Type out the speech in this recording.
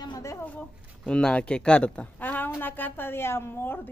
Una que carta. Ajá, una carta de amor.